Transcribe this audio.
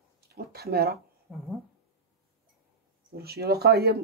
والتحميره. شوية واخا هي.